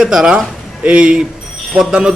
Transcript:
তারা এই পদ্মা নদী।